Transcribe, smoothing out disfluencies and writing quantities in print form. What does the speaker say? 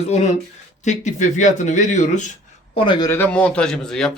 Onun teklif ve fiyatını veriyoruz. Ona göre de montajımızı yapıyoruz.